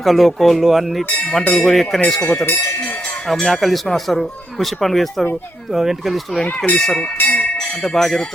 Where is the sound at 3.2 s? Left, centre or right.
Centre.